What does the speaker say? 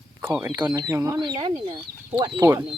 ขอกันก่อนนะพี่น้องเนาะ นี่แหละนี่นะ ปวด ปวด